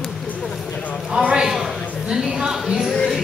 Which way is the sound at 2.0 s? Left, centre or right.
Centre.